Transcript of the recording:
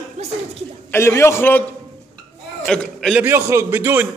اللي بيخرج بدون.